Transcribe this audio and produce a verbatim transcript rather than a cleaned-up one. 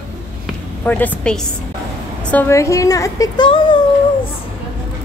For the space. So we're here now at McDonald's.